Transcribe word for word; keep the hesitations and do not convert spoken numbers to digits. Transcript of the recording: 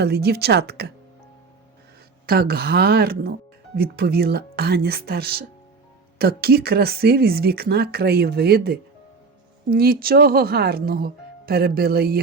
Дівчатка. Так гарно, відповіла Аня старша. Такі красиві з вікна краєвиди. Нічого гарного, перебила її.